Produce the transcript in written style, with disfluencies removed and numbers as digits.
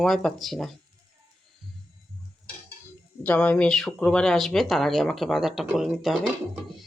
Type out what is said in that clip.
সময় পাচ্ছি না। জামাই মেয়ে শুক্রবারে আসবে, তার আগে আমাকে বাজারটা করে নিতে হবে।